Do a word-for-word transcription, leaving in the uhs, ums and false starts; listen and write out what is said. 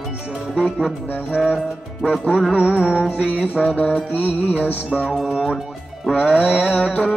سابق النهار وكل في فلك يسبحون. وآيات.